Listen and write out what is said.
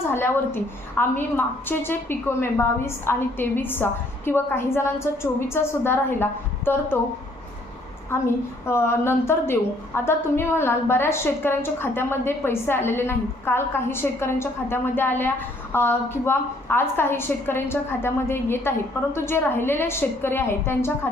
झाल्यावरती आम्ही मागचे जे पीक विमे 22 आणि 23चा किंवा काही जणांचा 24चा सुद्धा राहिला तर तो आम्ही नंतर देऊ. आता तुम्ही म्हणाल, बऱ्याच शेतकऱ्यांच्या खात्यामध्ये पैसे आलेले नाहीत. काल काही शेतकऱ्यांच्या खात्यामध्ये आल्या किंवा आज काही शेतकऱ्यांच्या खात्यामध्ये येत आहेत, परंतु जे राहिलेले शेतकरी आहेत त्यांच्या खात्यामध्ये.